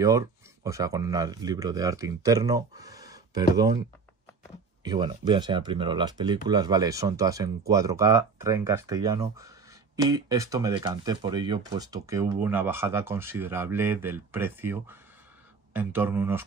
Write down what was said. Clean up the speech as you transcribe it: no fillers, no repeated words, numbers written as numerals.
O sea, con un libro de arte interno, perdón. Y bueno, voy a enseñar primero las películas, ¿vale? Son todas en 4K, en castellano. Y esto me decanté por ello, puesto que hubo una bajada considerable del precio, en torno a unos